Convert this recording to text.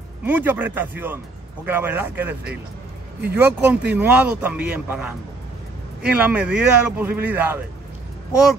Muchas prestaciones, porque la verdad hay que decirla. Y yo he continuado también pagando, en la medida de las posibilidades.